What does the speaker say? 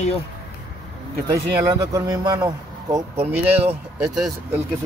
Que estoy señalando con mi mano, con mi dedo, este es el que se